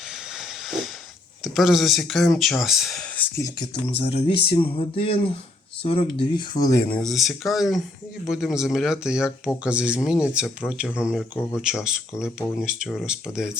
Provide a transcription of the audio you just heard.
Тепер засікаємо час. Скільки там зараз? 8 годин 42 хвилини. Засікаю і будемо заміряти, як покази зміняться протягом якого часу, коли повністю розпадеться.